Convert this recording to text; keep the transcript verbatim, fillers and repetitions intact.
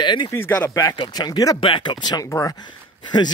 And if he's got a backup chunk, get a backup chunk, bruh.